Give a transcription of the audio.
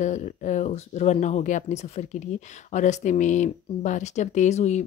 रवाना हो गया अपने सफ़र के लिए। और रास्ते में बारिश जब तेज़ हुई।